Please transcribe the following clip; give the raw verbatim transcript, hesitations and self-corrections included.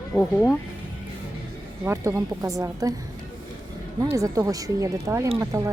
Ого, варто вам показати. Ну і за того, що є деталі металеві.